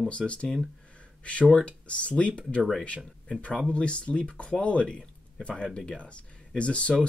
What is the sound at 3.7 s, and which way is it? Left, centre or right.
Speech, left.